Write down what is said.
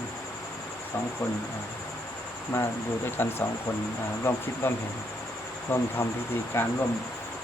สองคน มาอยู่ด้วยกันสองคนร่วมคิดร่วมเห็น ร่วมทำพิธีการร่วม